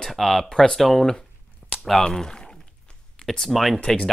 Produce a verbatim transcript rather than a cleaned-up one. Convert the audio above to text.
Uh, Prestone, um, it's mine takes.